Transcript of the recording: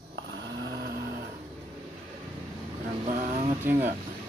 Keren banget ya nggak?